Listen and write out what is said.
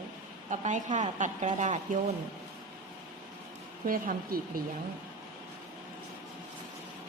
ต่อไปค่ะ ตัดกระดาษย่น เพื่อทำกลีบเลี้ยง